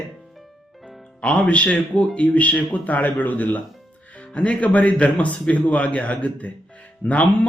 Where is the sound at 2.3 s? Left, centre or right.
Left.